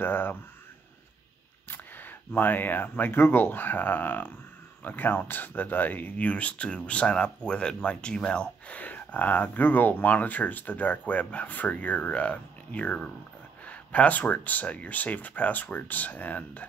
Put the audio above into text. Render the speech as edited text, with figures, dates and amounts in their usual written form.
My Google account that I use to sign up with it, my Gmail. Google monitors the dark web for your passwords, your saved passwords, and